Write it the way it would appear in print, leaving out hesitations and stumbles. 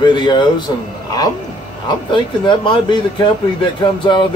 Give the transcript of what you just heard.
Videos, and I'm thinking that might be the company that comes out of